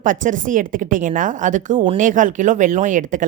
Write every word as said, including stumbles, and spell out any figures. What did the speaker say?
பச்சரிசி எடுத்துக்கிட்டிங்கன்னா அதுக்கு ஒன்றேகால் கிலோ வெல்லம் எடுத்துக்கலாம்.